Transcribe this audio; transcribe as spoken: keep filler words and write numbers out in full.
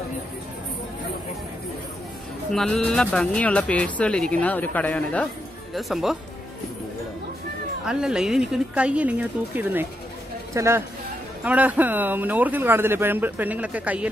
നല്ല ഭംഗിയുള്ള പേഴ്സുകൾ ഇരിക്കുന്ന ഒരു കടയാണിത്. ഇത് സംഭവം അല്ലല്ല, ഇത് എനിക്കൊന്ന് കയ്യിൽ ഇങ്ങനെ തൂക്കിയിടുന്നേ. ചില നമ്മുടെ നോർത്തിൽ കാണത്തില്ലേ പെണ്ണുങ്ങളൊക്കെ കയ്യിൽ.